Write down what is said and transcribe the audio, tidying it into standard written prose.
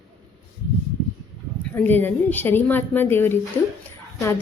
ಅಂದರೆ ನಾನು ಶನಿ ಮಹಾತ್ಮ ದೇವರಿತ್ತು. ಅದು.